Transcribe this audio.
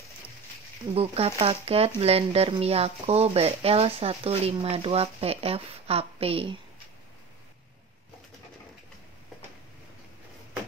Buka paket blender Miyako BL152PFAP.